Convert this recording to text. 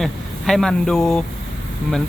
ให้มันดู เหมือน